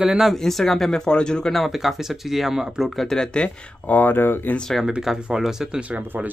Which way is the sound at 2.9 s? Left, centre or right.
Centre.